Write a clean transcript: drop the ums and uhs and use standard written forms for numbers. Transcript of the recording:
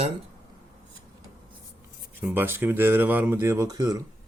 Şimdi başka bir devre var mı diye bakıyorum.